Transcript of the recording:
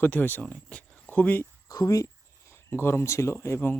ক্ষতি হয়েছে অনেক। খুবই খুবই গরম ছিল এবং।